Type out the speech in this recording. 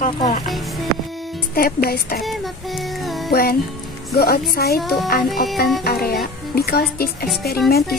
Coca-Cola. Step by step. When go outside to an open area because this experiment is